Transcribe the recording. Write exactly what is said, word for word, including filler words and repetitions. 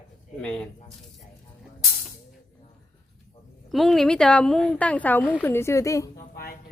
แม่น มุงนี่มีแต่ว่ามุงตั้งเสามุงขึ้นซื่อๆติ